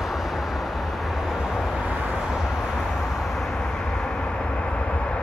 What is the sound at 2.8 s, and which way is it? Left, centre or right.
Vehicle, centre.